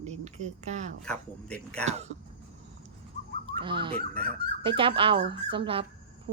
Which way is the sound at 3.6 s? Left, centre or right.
Centre.